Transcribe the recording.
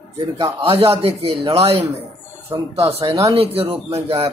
जिनका आज़ादी की लड़ाई में स्वतंत्रता सेनानी के रूप में जो है।